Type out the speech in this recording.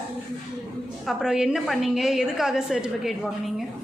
அப்புறம் என்ன பண்ணீங்க? எதுக்காக சர்டிஃபிகேட் வாங்குனீங்க?